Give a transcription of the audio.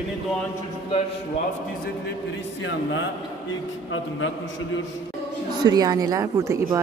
Yeni doğan çocuklar vaftiz edilip Hristiyanlığa ilk adımını atmış oluyor. Süryaniler burada ibadet.